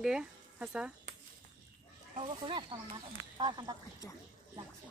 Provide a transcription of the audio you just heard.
Ge, hasa.